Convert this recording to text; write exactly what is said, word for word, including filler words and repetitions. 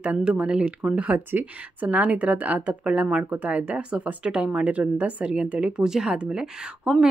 ತಂದು ಮನೇಲಿ ಇಟ್ಕೊಂಡು ಹಚ್ಚಿ. ಸೊ ನಾನು ಈ ಥರ ತಪ್ಪುಗಳನ್ನ ಮಾಡ್ಕೋತಾ ಇದ್ದೆ. So first time ಮಾಡಿರೋದ್ರಿಂದ ಸರಿ ಅಂತೇಳಿ ಪೂಜೆ ಆದಮೇಲೆ ಒಮ್ಮೆ.